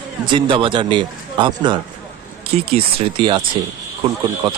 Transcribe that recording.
জিন্দাবাজার নিয়ে আপনার কি কি স্মৃতি আছে, কোন কোন কথা।